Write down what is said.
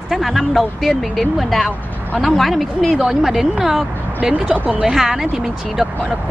Chắc là năm đầu tiên mình đến vườn đào. Ở năm ngoái là mình cũng đi rồi, nhưng mà đến cái chỗ của người Hàn ấy thì mình chỉ được gọi là.